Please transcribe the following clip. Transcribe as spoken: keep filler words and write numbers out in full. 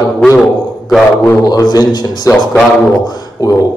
Will, God will avenge himself. God will, will.